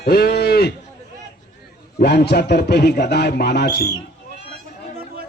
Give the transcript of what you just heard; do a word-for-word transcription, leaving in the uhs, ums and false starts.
ए, यांच्यातर्फे ही गदा आहे मानाची.